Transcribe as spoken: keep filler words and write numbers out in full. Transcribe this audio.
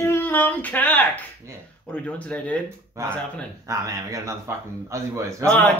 I'm Kirk. Yeah. What are we doing today, dude? What's happening? Ah, oh, man, we got another fucking Aussie boys. Oh,